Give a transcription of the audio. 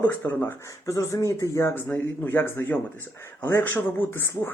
Сторонах, ви зрозумієте, як знайомитися. Але якщо ви будете слухати,